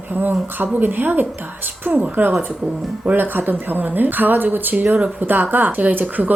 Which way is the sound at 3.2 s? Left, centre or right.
Right.